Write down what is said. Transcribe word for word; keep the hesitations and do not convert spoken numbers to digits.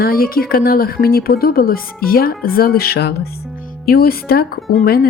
На яких каналах мені подобалось, я залишалась. І ось так у мене.